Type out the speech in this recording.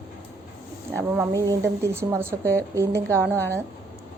അപ്പോൾ മമ്മി വീണ്ടും തിരിച്ചും മറിച്ചൊക്കെ വീണ്ടും കാണുകയാണ്.